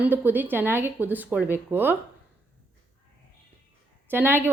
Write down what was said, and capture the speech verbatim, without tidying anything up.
ಒಂದು ಕುದಿ ಚೆನ್ನಾಗಿ ಕುದಿಸ್ಕೊಳ್ಬೇಕು. ಚೆನ್ನಾಗಿ.